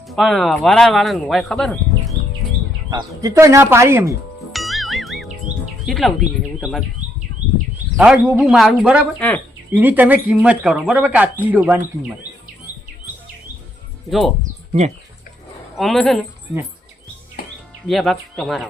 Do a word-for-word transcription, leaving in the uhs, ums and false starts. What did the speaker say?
પણ વરાળ વાળાનું હોય ખબર ને? હા, તે તો ના પાડી અમે. કેટલા સુધી લેવું તમારે? હવે ડોબું મારું બરાબર, હા. એની તમે કિંમત કરો બરાબર, કે આટલી ડોબાની કિંમત. જો ને આમાં છે ને ને બે ભાગ તમારા.